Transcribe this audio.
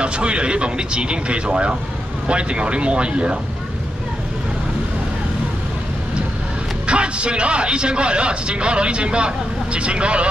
吹落去问你钱紧摕出来哦，我一定予你满意的啦。开1000落啊，1000块落啊，1000块落，1000块，1000块落。